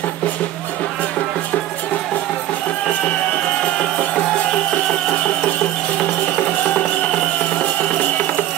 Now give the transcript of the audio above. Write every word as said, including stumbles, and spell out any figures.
(no speech)